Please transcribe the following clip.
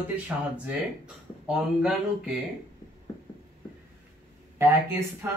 সাহায্যে অঙ্গাণুকে এক স্থান।